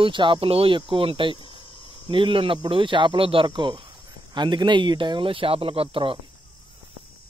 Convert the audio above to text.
చేపలు ఎక్కువ ఉంటాయి. నీళ్లు ఉన్నప్పుడు చేపలు దొరకవు. అందుకనే ఈ టైంలో చేపలు కొత్తరు.